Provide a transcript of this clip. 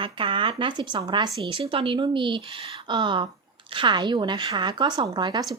การ์ดนะ 12 ราศีซึ่งตอนนี้นุ่นมี ขายอยู่นะคะก็